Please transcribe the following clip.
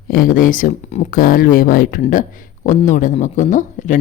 ഏകദേശം മുക്കാൽ വേവായിട്ടുണ്ട്. ഒന്നുകൂടെ നമുക്കൊന്ന്